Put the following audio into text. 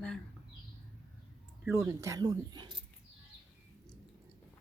ล่าง ลุ้นจ้ะ ลุ้น